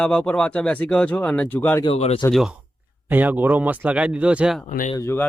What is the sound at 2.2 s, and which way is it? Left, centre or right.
Speech, left.